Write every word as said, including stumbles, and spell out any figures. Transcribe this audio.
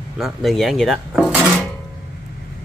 Đó, đơn giản vậy đó.